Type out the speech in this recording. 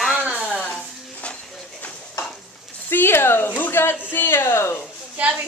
Anna. Theo, who got Theo? Gabby.